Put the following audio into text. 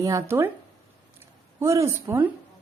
தனியாத்தூள், 1 ஸ்பூன்.